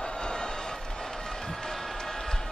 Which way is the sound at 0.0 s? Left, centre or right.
Centre.